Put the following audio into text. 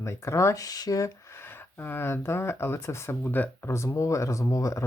Найкраще. Да, але це все буде розмови, розмови,